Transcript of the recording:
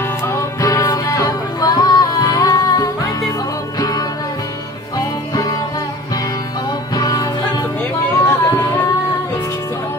見え見えだで。見つけた。